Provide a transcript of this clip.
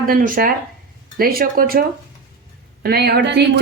અનુસાર લઈ શકો છો. અને અહીંયા અડધી.